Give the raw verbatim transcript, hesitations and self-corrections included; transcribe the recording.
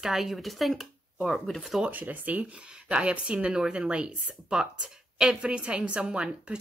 Sky, you would think, or would have thought, should I say, that I have seen the Northern Lights, but every time someone put